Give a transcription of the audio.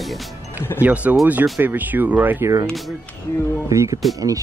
Yo, so what was your favorite shoe right here? Favorite shoe? If you could pick any.